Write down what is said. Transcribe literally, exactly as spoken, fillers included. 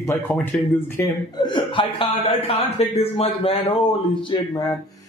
By commentating this game. I can't, I can't take this much, man. Holy shit, man.